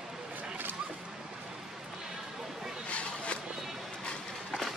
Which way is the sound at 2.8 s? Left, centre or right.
Left.